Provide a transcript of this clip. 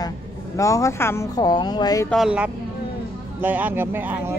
น้องเขาทำของไว้ต้อนรับ ไลอ้อนกับแม่อังแล้ว